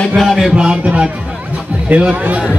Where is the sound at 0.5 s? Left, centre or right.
Right.